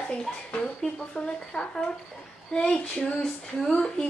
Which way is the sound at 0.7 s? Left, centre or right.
Centre.